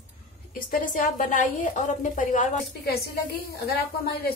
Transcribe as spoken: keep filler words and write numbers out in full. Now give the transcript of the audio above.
इस तरह से आप बनाइए और अपने परिवार वाले रेसिपी कैसी लगी। अगर आपको हमारी।